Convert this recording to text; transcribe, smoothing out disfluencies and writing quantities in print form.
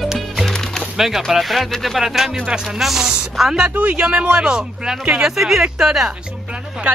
Venga, para atrás, vete para atrás mientras andamos. Anda tú y yo me muevo. Es un plano para atrás. Que yo soy directora. Es un plano para